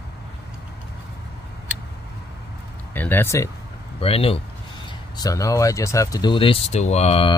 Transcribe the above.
And that's it, brand new. So now I just have to do this to